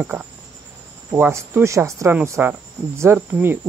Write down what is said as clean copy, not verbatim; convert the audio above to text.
नका. वास्तुशास्त्रानुसार जर तुम्ही.